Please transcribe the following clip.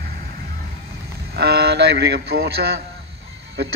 And Aveling and Porter. But